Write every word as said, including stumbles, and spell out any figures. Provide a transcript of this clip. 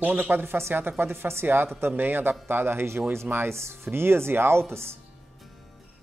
Quadrifasciata quadrifasciata, também adaptada a regiões mais frias e altas.